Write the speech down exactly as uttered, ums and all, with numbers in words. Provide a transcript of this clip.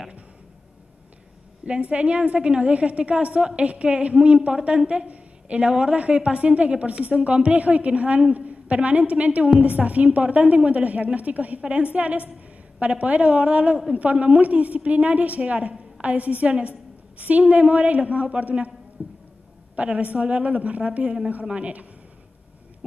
La enseñanza que nos deja este caso es que es muy importante el abordaje de pacientes que por sí son complejos y que nos dan permanentemente un desafío importante en cuanto a los diagnósticos diferenciales, para poder abordarlo en forma multidisciplinaria y llegar a decisiones sin demora y los más oportunas para resolverlo lo más rápido y de la mejor manera.